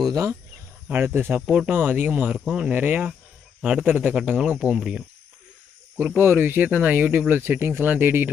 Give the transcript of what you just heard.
தான் அடுத்த சப்போர்ட்டும் அதிகமாக இருக்கும். நிறையா அடுத்தடுத்த கட்டங்களும் போக முடியும். குறிப்பாக ஒரு விஷயத்த நான் யூடியூப்பில் செட்டிங்ஸ்லாம் தேடிக்கிட்டு.